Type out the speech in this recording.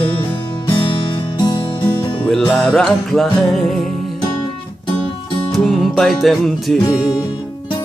เวลารักใคร ทุ่มไปเต็มที่